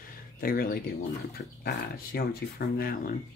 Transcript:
They really do want to shield you from that one.